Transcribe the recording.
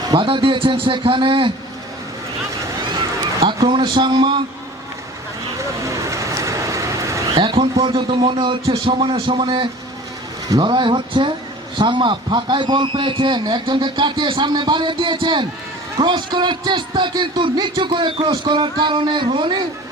বাধা দিয়েছেন সেখানে আক্রমণের সাংমা। এখন পর্যন্ত মনে হচ্ছে সমানে সমানে লড়াই হচ্ছে। সাংমা ফাঁকায় বল পেয়েছেন, একজনকে কাটিয়ে সামনে বাড়িয়ে দিয়েছেন, ক্রস করার চেষ্টা কিন্তু নিচু করে ক্রস করার কারণে রনি।